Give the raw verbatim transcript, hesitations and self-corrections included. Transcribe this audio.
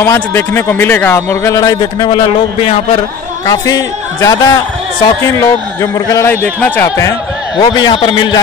रोमांच देखने को मिलेगा। मुर्गा लड़ाई देखने वाला लोग भी यहाँ पर काफ़ी ज़्यादा शौकीन लोग जो मुर्गा लड़ाई देखना चाहते हैं वो भी यहाँ पर मिल जाए।